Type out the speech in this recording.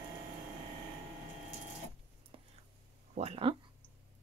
Voilà.